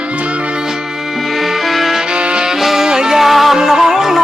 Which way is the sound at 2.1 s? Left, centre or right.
Right.